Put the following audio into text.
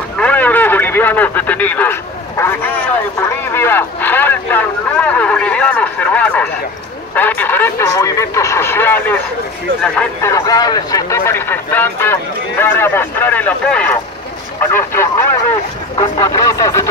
9 bolivianos detenidos. Hoy día en Bolivia faltan 9 bolivianos, hermanos. Hay diferentes movimientos sociales, la gente local se está manifestando para mostrar el apoyo a nuestros 9 compatriotas detenidos.